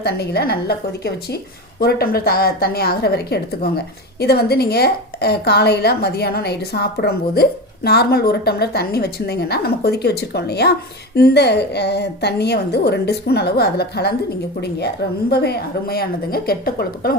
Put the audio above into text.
தண்ணிகளை நல்லா கொதிக்க வச்சு ஒரு டம்ளர் தண்ணி ஆகிற வரைக்கும் எடுத்துக்கோங்க. இதை வந்து நீங்கள் காலையில், மதியானம், நைட்டு சாப்பிடும்போது நார்மல் ஒரு டம்ளர் தண்ணி வச்சுருந்தீங்கன்னா, நம்ம கொதிக்க வச்சுருக்கோம் இல்லையா, இந்த தண்ணியை வந்து ஒரு 2 ஸ்பூன் அளவு அதில் கலந்து நீங்கள் குடிங்க. ரொம்பவே அருமையானதுங்க. கெட்ட கொழுப்புக்கள்.